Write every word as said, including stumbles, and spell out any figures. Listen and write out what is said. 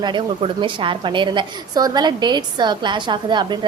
முன்னாடி உங்களுக்கு கூடமே ஷேர் பண்ணியிருந்தேன். ஸோ ஒருவேளை டேட்ஸ் கிளாஷ் ஆகுது அப்படின்ற.